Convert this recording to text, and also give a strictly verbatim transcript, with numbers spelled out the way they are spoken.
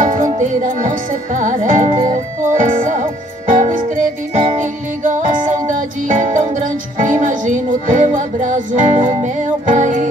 Fronteira não separa, é teu coração. Não me escreve, não me liga, a saudade é tão grande. Imagino teu abraço no meu país.